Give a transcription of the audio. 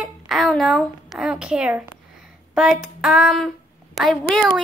I don't know. I don't care. But, I really